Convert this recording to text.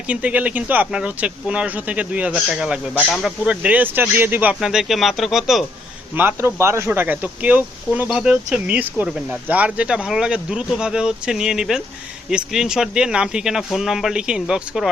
কিনতে গেলে কিন্তু আপনার হচ্ছে 1500 থেকে 2000 টাকা লাগবে, বাট আমরা পুরো ড্রেসটা দিয়ে দিব আপনাদেরকে মাত্র কত? মাত্র 1200 টাকায়। তো কেউ কোনোভাবে হচ্ছে মিস করবেন না, যার যেটা ভালো লাগে দ্রুতভাবে হচ্ছে নিয়ে নেবেন। স্ক্রিনশট দিয়ে নাম, ঠিকানা, ফোন নাম্বার লিখে ইনবক্স করে।